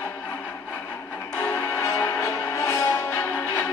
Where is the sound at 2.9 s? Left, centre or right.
Left.